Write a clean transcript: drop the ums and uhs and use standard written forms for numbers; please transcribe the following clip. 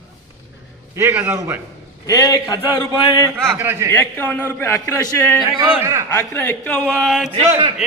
1000 रुपये. 1000 रुपये. 1100. 51 रुपये, 1100, 1151.